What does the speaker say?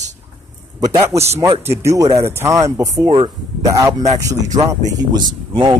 But that was smart to do it at a time before the album actually dropped and he was long.